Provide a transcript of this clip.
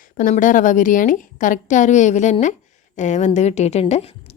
അപ്പോൾ നമ്മുടെ റവ ബിരിയാണി കറക്റ്റ് ആ ഒരു വേവിൽ തന്നെ വെന്ത് കിട്ടിയിട്ടുണ്ട്.